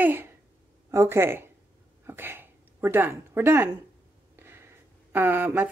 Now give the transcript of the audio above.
Okay. We're done. We're done. My